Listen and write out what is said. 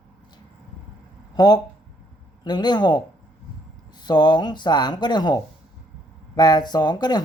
6 1ได้6 2 3ก็ได้6 8 2ก็ได้